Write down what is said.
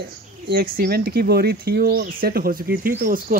एक सीमेंट की बोरी थी वो सेट हो चुकी थी, तो उसको।